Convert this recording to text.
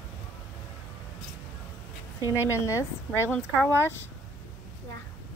So you naming this Raylan's Car Wash? Yeah.